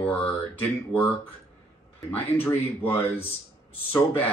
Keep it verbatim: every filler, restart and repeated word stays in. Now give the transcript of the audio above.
Or didn't work. My injury was so bad.